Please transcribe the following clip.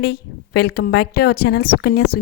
Welcome back to our channel Sukanya.